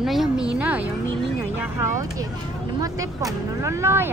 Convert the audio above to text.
Nó giờ mì nữa, giờ mì nhỏ nhỏ hấu chị nó mất tết bỏng nó lo lo.